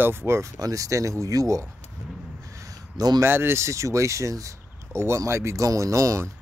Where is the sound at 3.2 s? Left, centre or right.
Right.